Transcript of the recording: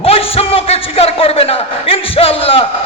বৈষম্যকে স্বীকার করবে না ইনশাআল্লাহ।